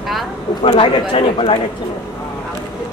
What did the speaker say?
ऊपर लाइट अच्छा नहीं, ऊपर लाइट अच्छा नहीं।